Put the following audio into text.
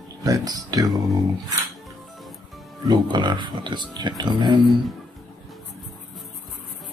Let's do blue color for this gentleman.